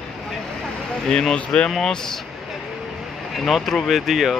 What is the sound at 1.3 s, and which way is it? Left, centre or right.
Speech, left.